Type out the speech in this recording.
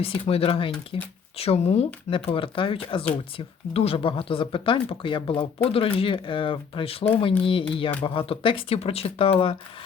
Всіх, мої дорогенькі. Чому не повертають азовців? Дуже багато запитань, поки я була в подорожі, прийшло мені, і я багато текстів прочитала.